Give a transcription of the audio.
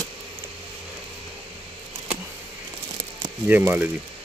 ये माल है जी।